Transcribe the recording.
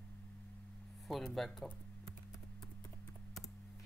Full backup.